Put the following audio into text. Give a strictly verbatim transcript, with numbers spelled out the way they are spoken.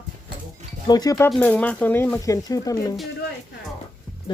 ลงชื่อแป๊บหนึ่งมาตรงนี้มาเขียนชื่อแป๊บหนึ่ง ชื่อด้วยค่ะ